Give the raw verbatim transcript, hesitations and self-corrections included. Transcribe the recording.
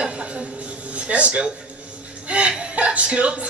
Skill. Skill.